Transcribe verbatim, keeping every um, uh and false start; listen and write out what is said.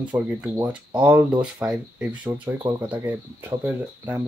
Forget to watch all those five episodes है। कोलकाताको सबै राम्रो।